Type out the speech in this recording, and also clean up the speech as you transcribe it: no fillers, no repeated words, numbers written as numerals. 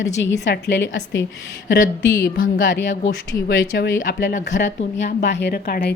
ही साठलेली असते. रद्दी, भंगार या गोष्टी वेळच्या वेळी आपल्याला घरातून ह्या बाहेर काढायच्या.